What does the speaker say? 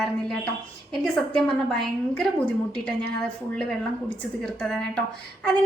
കേട്ടോ. എനിക്ക് സത്യം പറഞ്ഞാൽ ഭയങ്കര ബുദ്ധിമുട്ടിയിട്ടാണ് ഞാനത് ഫുള്ള് വെള്ളം കുടിച്ച് തീർത്തതാണ് കേട്ടോ. അതിന്.